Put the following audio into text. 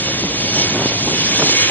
(no speech)